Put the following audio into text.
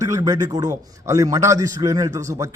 ಭೇಟಿ ಕೊಡು, ಅಲ್ಲಿ ಮಠಾಧೀಶಗಳು ಏನು ಹೇಳ್ತಾರೆ ಸ್ವಲ್ಪ.